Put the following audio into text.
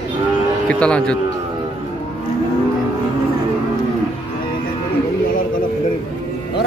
Kita lanjut.